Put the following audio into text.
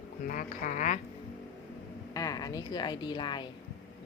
นะคะ อันนี้คือ ID Line.